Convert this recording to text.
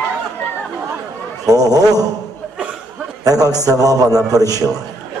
Oho, e kak se baba naprčila.